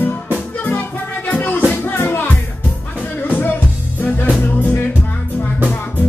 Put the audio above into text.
Give it up for reggae music worldwide. I tell you so, reggae music, run, run, run.